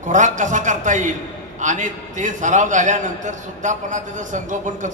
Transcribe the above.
खुराक कसा करता येईल आणि ते सराव झाल्यानंतर सुद्धा पुन्हा त्याचं संगोपन कसं.